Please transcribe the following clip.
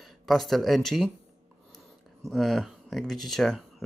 Pastel Enchi. Jak widzicie,